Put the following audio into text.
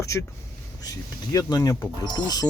Всі під'єднання по Bluetooth.